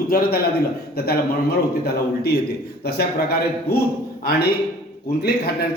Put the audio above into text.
जर त्याला दिलं तर त्याला मळमळ होते, त्याला उलटी येते. तशा प्रकारे दूध आणि कोणतेही खाण्याचे.